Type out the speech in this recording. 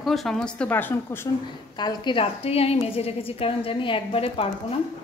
দেখো সমস্ত বাসন কোসন কালকে রাত্রেই আমি মেজে রেখেছি, কারণ জানি একবারে পারবো না।